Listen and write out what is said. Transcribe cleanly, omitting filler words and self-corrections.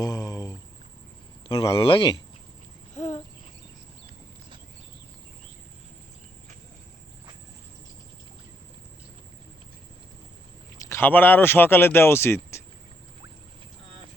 তোমার ভালো লাগে? খাবার আরো সকালে দেওয়া উচিত।